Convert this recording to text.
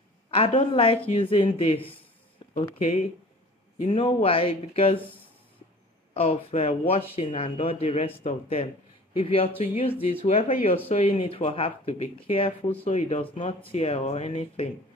I don't like using this, okay? You know why? Because of washing and all the rest of them. If you are to use this, whoever you're sewing it for have to be careful so it does not tear or anything.